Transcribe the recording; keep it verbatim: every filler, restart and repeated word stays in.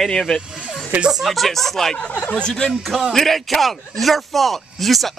Any of it, because you just like... Because you didn't come. You didn't come. Your fault. You said.